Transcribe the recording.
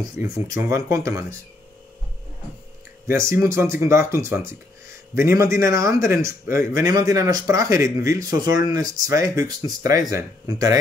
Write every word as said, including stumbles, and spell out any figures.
in Funktion waren, konnte man es. Vers siebenundzwanzig und achtundzwanzig. Wenn jemand in einer anderen, äh, wenn jemand in einer Sprache reden will, so sollen es zwei, höchstens drei sein. Und der